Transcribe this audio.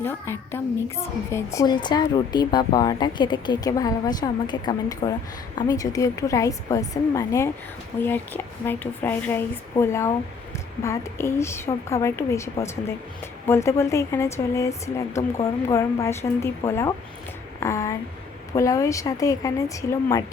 একটা mix veg. Kulcha, রুটি বা পরোটা খেতে কে কে ভালোবাসো আমাকে কমেন্ট করো। আমি যদিও একটু রাইস পারসন, মানে ওই আর কি, আমার একটু ফ্রাইড রাইস, পোলাও, ভাত এই সব খাবার একটু বেশি পছন্দের। বলতে বলতে এখানে চলে এসেছিলো একদম গরম গরম বাসন্তী পোলাও। আর পোলাওয়ের সাথে এখানে ছিল মাটন।